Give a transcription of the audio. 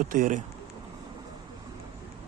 4.